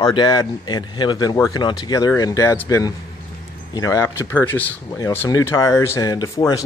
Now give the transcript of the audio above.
Our dad and him have been working on together, and Dad's been, apt to purchase, some new tires and a 4-inch.